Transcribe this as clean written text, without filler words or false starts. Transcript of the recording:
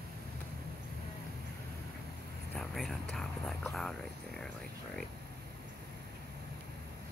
That right on top of that cloud right there, like right.